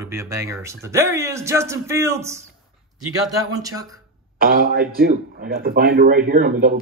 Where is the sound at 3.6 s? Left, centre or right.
Centre.